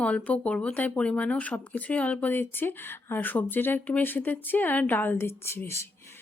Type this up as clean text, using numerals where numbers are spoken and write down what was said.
অল্প করব, তাই পরিমাণেও সব কিছুই অল্প দিচ্ছি, আর সবজিটা একটু বেশি দিচ্ছি আর ডাল দিচ্ছি বেশি।